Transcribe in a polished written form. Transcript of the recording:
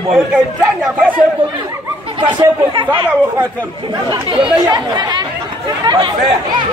Ɛgya Nyankopɔn. Kasa kɔdu. Kasa kɔdu. Saa na wɔka asɛm. Yɛbɛyɛ ho.